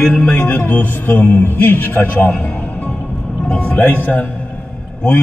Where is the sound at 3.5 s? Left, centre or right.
Left.